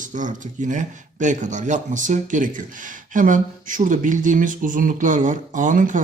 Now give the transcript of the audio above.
Da artık yine B kadar yapması gerekiyor. Hemen şurada bildiğimiz uzunluklar var. A'nın